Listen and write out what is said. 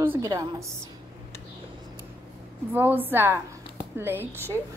Gramas. Vou usar leite.